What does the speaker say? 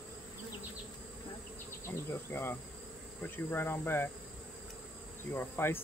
I'm just gonna put you right on back. You are feisty.